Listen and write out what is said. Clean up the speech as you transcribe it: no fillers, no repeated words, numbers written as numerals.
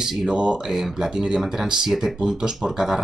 Y luego en platino y diamante eran 7 puntos por cada